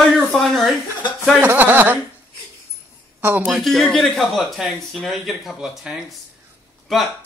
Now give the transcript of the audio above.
Your refinery. Sell your refinery. Oh my god. You get a couple of tanks, you know, you get a couple of tanks. But